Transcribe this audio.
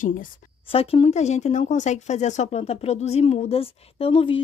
Só que muita gente não consegue fazer a sua planta produzir mudas, então no vídeo